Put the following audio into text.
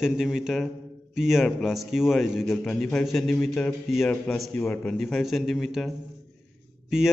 Centimeter, PR plus QR is equal 25 centimeter, PR plus QR 25 centimeter, PR.